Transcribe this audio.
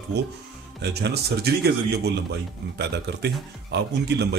वो जो है ना सर्जरी के ज़रिए वो लंबाई पैदा करते हैं। आप उनकी लंबाई।